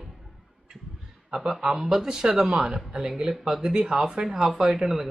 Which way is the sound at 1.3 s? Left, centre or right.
Centre.